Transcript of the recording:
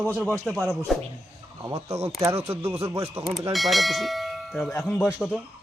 বছর বয়স থেকে পায়রা পুষতে পারেন? আমার তখন 13-14 বছর বয়স, তখন থেকে আমি পায়রা পুষি। এখন বয়স কত?